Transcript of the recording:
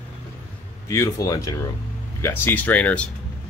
Beautiful engine room. You got sea strainers.